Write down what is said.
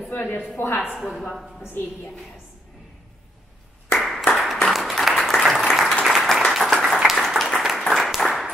Földért fohászkodva az égiekhez.